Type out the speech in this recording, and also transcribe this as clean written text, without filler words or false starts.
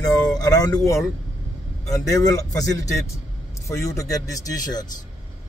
Around the world, and they will facilitate for you to get these T-shirts.